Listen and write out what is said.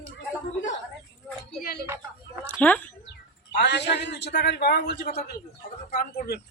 হ্যাঁ। কিন্তু নিচে তাকাবি, বাবা বলছি কথা বলবো, কথাটা কান করবে।